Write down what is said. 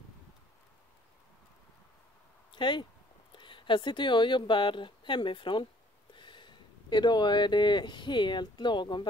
Hej! Här sitter jag och jobbar hemifrån. Idag är det helt lagom.